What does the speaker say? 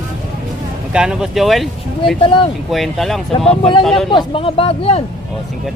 Magkano, Boss Joel? 50 lang. 50 lang sa mga Laban mo lang yan, pantalon, boss. Mga bago yan. Oh, 50.